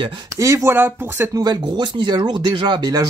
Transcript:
Et voilà pour cette nouvelle grosse mise à jour. Déjà, la